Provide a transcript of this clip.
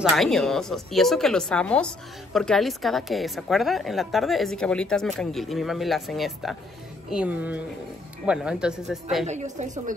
Años. Y eso que lo usamos, porque Alice cada que se acuerda en la tarde es de que abuelita hazme canguil y mi mami la hacen esta. Y bueno, entonces.